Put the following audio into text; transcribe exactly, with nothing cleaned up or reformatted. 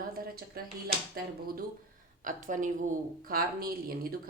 ಮೂಲಾಧಾರ ಚಕ್ರ ಹೀಲ್ ಆಗ್ತಾ ಇರಬಹುದು, ಅಥವಾ ನೀವು ಕಾರ್ನೀಲಿಯನ್, ಇದು.